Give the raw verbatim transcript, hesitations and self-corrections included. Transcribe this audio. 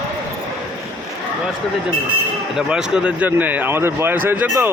বয়স্কদের জন্য। এটা বয়স্কদের জন্যে। আমাদের বয়স হয়েছে তো।